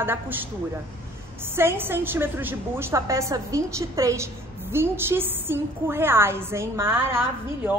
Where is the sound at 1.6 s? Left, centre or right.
Centre.